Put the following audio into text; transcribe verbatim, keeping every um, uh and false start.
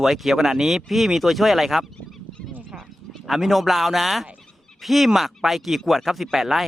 วยเขียวขนาดนี้พี่มีตัวช่วยอะไรครับ นี่ค่ะ อะมิโนบราวน์นะ พี่หมักไปกี่ขวดครับ สิบแปด ไร่